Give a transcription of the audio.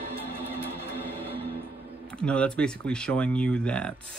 No, that's basically showing you that